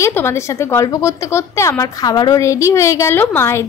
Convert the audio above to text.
তোমাদের সাথে গল্প করতে করতে আমার খাবারও রেডি হয়ে গেল। মা।